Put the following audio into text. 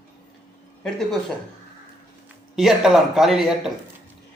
எடுத்து பேச. Airtel on, காலையில் ஏர்டெல்.